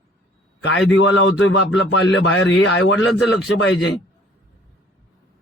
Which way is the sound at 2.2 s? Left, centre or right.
Left.